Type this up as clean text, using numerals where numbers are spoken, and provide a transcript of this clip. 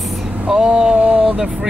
All the free.